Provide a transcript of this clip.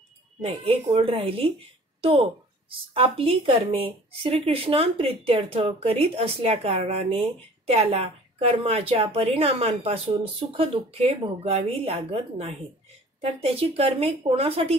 नाही, एक ओळ राहिली. तो आपली कर्मे श्रीकृष्णांप्रित्यर्थ करीत असल्या कारणाने त्याला कर्माच्या परिणामांपासून सुखदुःखे भोगावी लागत नाहीत. तर त्याची कर्मे कोणासाठी?